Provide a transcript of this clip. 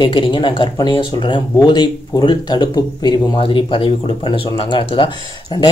கேட்குறீங்க, நான் கற்பனையாக சொல்கிறேன். போதைப் பொருள் தடுப்பு பிரிவு மாதிரி பதவி கொடுப்பேன்னு சொன்னாங்க. அடுத்ததாக.